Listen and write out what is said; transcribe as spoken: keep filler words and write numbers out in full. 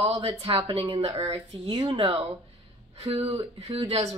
All that's happening in the earth. You know who who does.